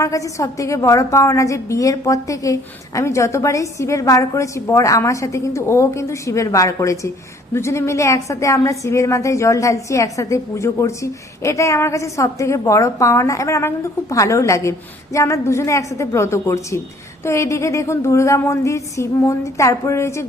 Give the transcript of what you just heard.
আমার কাছে সব থেকে বড় পাওনা যে বিয়ের পর থেকে আমি যতবারই শিবের বার করেছি, বর আমার সাথে কিন্তু ও কিন্তু শিবের বার করেছে। দুজনে মিলে একসাথে আমরা শিবের মাথায় জল ঢালছি, একসাথে পুজো করছি। এটাই আমার কাছে সব থেকে বড় পাওনা। এবার আমার কিন্তু খুব ভালোও লাগে যে আমরা দুজনে একসাথে ব্রত করছি। তো এইদিকে দেখুন দুর্গা মন্দির, শিব মন্দির, তারপরে রয়েছে।